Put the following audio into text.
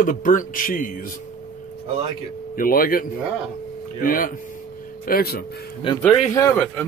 The burnt cheese. I like it. You like it? Yeah. Yeah. Excellent. And there you have it.